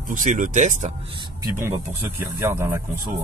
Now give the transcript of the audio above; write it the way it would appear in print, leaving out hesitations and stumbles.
Pousser le test. Puis bon, bah pour ceux qui regardent, hein, la conso,